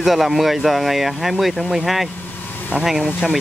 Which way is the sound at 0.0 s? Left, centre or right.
Centre.